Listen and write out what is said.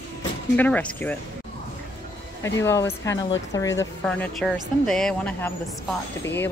I'm gonna rescue it. I do always kind of look through the furniture. Someday I want to have the spot to be able